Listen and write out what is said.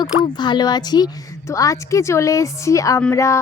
খুব ভালো আছি। তো আজকে চলে এসেছি আমরা।